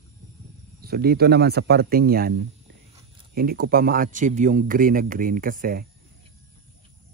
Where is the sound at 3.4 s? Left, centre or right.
Right.